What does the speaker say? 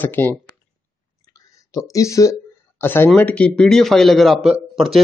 सकें। तो इस असाइनमेंट की PDF file अगर आप परचेज